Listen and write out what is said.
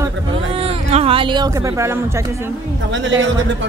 Ajá, el hígado que preparó la muchacha, sí. Está bueno el hígado que preparó.